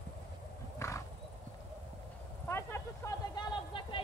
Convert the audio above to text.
Patrz na przeszkodę, galop, zakręt.